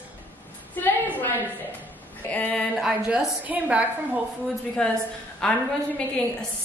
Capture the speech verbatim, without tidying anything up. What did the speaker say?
Today is Wednesday. And I just came back from Whole Foods because I'm going to be making a